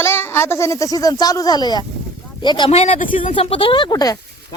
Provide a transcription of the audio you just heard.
आता तर सीझन चालू झालं या. एका महिन्यात सीझन संपत आहे कुठे?